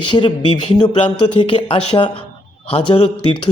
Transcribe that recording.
দেশের বিভিন্ন প্রান্ত থেকে আসা হাজারো তীর্থ।